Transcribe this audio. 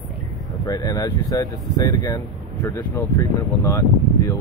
That's right. And as you said, just to say it again, traditional treatment will not deal